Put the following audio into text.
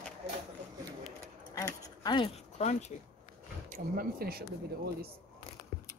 And it's crunchy. Let me finish up the video, all this.